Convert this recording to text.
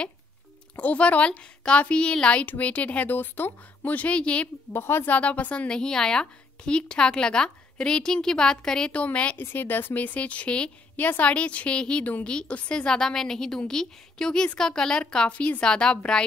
Overall काफ़ी ये light weighted है दोस्तों, मुझे ये बहुत ज़्यादा पसंद नहीं आया, ठीक ठाक लगा। रेटिंग की बात करें तो मैं इसे 10 में से 6 या 6.5 ही दूंगी, उससे ज़्यादा मैं नहीं दूंगी क्योंकि इसका कलर काफ़ी ज़्यादा ब्राइट।